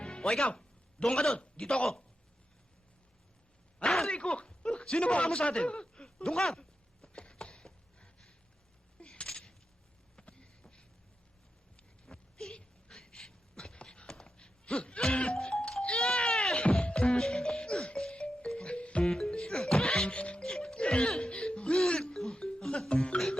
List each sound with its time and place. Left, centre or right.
0.0 s music: centre
0.4 s speech: left
3.8 s a sound: centre
4.1 s speech: left
6.3 s chopping: centre
9.2 s a sound: centre
12.0 s a sound: centre
16.8 s music: left
19.0 s music: centre; by 20.4 s left
20.4 s music: centre